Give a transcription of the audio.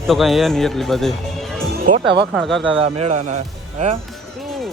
તો કઈ એ નહીં એટલી બધી ખોટા વખાણ કરતા હતા મેળાના, હે.